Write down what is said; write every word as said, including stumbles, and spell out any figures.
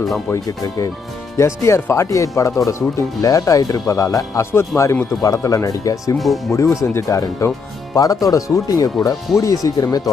போய்கிட்டு இருக்கு. STR forty eight படத்தோட ஷூட்டிங் லேட் ஆயிட்டு இருப்பதால அஸ்வத் மாரிமுத்து படத்துல நடிக்க சிம்பு முடிவு செஞ்சுட்டாருன்ட்டும் படத்தோட ஷூட்டிங்கை கூட கூடிய சீக்கிரமே.